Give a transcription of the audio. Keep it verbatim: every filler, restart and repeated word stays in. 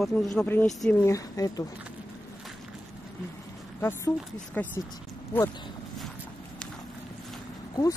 Вот нужно принести мне эту косу и скосить. Вот. Куст.